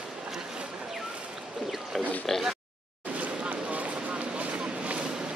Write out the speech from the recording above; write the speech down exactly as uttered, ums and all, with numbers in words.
ទៅមែនតើ។